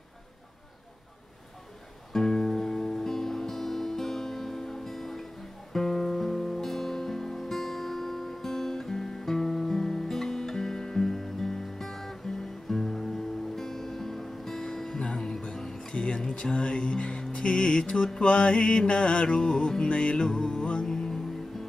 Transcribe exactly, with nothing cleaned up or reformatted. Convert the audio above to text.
นั่งเบิ่งเทียนชัยที่จุดไว้หน้ารูปในหลวง